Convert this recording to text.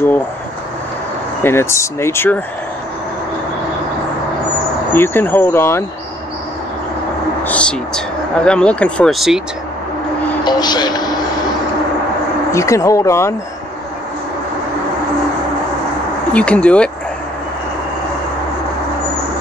In its nature. You can hold on. Seat. I'm looking for a seat. All fed. You can hold on. You can do it.